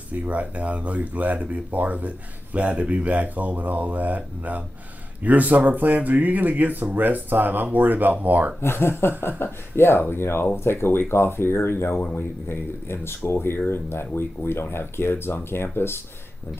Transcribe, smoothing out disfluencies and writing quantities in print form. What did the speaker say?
Right now. I know you're glad to be a part of it, glad to be back home and all that. And your summer plans, are you going to get some rest time? I'm worried about Mark. Yeah, you know, I'll take a week off here, you know, when we in the school here, and that week we don't have kids on campus, and